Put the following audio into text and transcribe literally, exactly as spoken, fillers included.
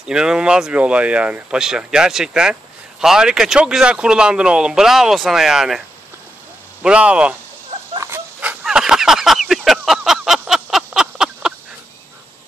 İnanılmaz bir olay yani paşa. Gerçekten harika. Çok güzel kurulandın oğlum. Bravo sana yani. Bravo.